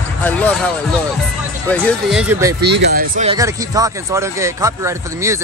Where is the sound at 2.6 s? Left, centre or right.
Right.